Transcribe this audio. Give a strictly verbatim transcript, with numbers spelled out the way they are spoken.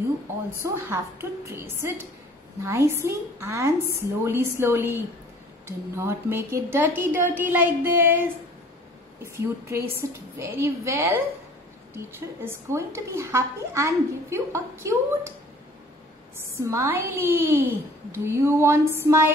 You also have to trace it nicely and slowly, slowly. Do not make it dirty, dirty like this. If you trace it very well, teacher is going to be happy and give you a cute smiley. Do you want smiley?